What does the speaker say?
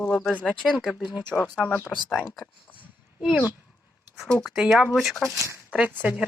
Було без начинки, без нічого, саме простеньке. І фрукти, яблучка 30 гривень.